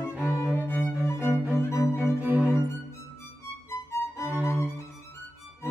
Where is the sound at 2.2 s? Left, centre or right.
Right.